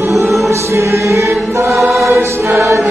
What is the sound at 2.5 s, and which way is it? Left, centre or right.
Choir, right.